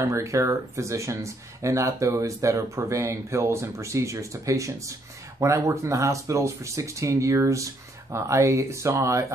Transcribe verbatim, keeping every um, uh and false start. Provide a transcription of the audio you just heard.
Primary care physicians and not those that are purveying pills and procedures to patients. When I worked in the hospitals for sixteen years, uh, I saw